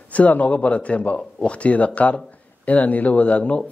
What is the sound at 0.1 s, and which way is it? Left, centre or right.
A man's voice, left.